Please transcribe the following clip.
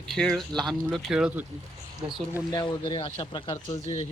खेळ लहान मुलं खेळत होती, घसरगुंड्या वगैरे अशा प्रकारचं जे.